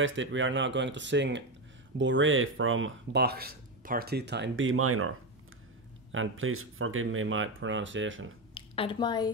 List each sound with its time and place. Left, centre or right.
0.0 s speech: right
6.1 s speech: right
8.5 s a woman's voice: left